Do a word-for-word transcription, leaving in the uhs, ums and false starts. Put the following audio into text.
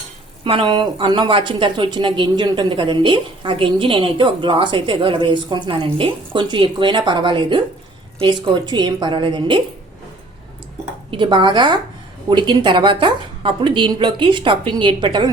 మనం అన్నం వాచిన తర్వాత వచ్చిన గింజ ఉంటుంది కదండి, ఆ గింజ నేనైతే ఒక గ్లాస్ అయితే ఏదో ఇలా వేసుకుంటున్నానండి. కొంచెం ఎక్కువైనా పర్వాలేదు, వేసుకోవచ్చు, ఏం పర్వాలేదండి. ఇది బాగా ఉడికిన తర్వాత అప్పుడు దీంట్లోకి స్టఫింగ్ ఏటి పెట్టాలో.